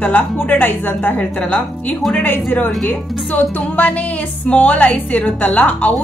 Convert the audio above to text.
ಹುಡೆಡ್ ice ಅಂತ ಹೇಳ್ತಾರಲ್ಲ, ಈ ಹುಡೆಡ್ ಐಸ್ ಇರೋರಿಗೆ ಸೊ ತುಂಬಾನೇ ಸ್ಮಾಲ್ ಐಸ್ ಇರುತ್ತಲ್ಲ.